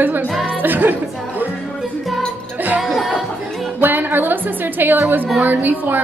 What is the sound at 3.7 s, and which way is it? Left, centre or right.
A woman's voice, right.